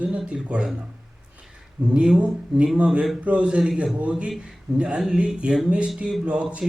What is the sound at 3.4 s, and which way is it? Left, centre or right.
Speech, centre.